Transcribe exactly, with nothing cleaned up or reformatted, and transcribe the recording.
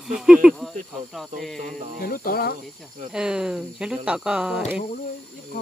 Ừ, cái lúc tao có.